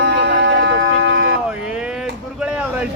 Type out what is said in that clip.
ಏನ್ ಗುರುಗಳೇ ಅವ್ರ.